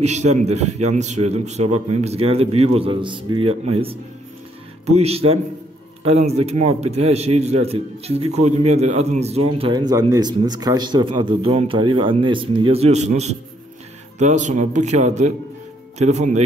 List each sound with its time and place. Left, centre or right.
0.0 s speech: right
4.8 s speech: right